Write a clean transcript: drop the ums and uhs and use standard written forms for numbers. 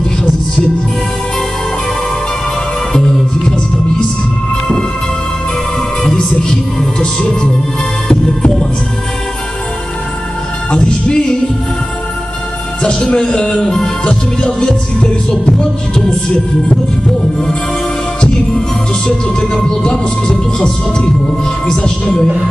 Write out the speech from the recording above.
Vychází světlo. Vychází tam jiskra. A když se chytne to světlo, přijde pomazání. A když my začneme dělat věci, které jsou proti tomu světlu, proti Bohu, tím to světlo, které nám bylo dáno skrze Ducha Svatého, my začneme.